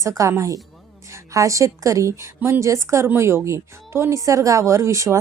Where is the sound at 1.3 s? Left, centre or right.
Right.